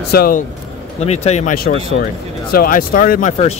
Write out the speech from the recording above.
So let me tell you my short story. So I started my first